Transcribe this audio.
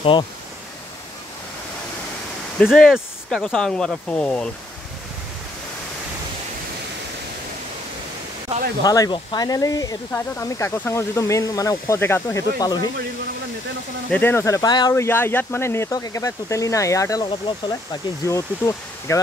অঁ, This is Kakochang waterfall. ভাল আহিব। ফাইনেলি এইটো চাইডত আমি কাকচাঙৰ যিটো মেইন মানে ওখ জেগাটো, সেইটোত পালোহি। নেটেই নচলে প্ৰায়। আৰু ইয়াত মানে নেটৱৰ্ক একেবাৰে টোটেলি নাই। এয়াৰটেল অলপ অলপ চলে, বাকী জিঅ'টোতো একেবাৰে।